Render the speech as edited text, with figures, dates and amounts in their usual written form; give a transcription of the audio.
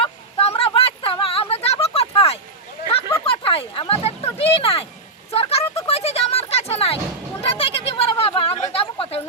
তো আমরা বাঁচতাম। আমরা যাবো কোথায়, থাকবো কোথায়? আমাদের তো ডি নাই। সরকারও তো কইছে যে আমার কাছে নাই, কোনটা থেকে দিব রে বাবা? আমরা যাবো কোথায়?